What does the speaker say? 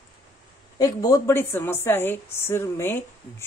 एक बहुत बड़ी समस्या है सिर में।